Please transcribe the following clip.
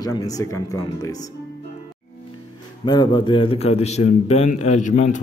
Instagram kanalındayız. Merhaba değerli kardeşlerim, ben Ercüment.